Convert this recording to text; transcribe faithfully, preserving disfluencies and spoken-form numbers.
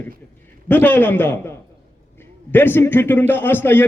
Bu bağlamda Dersim kültüründe asla yer